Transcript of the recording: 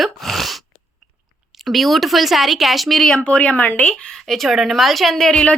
Beautiful sari, Kashmiri emporium అండి. ఇది చూడండి, మల్చందేరిలో.